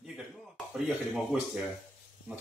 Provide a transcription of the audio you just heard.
Игорь, ну, приехали мы в гости на